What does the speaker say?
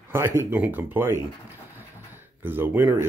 I ain't gonna complain, because the winter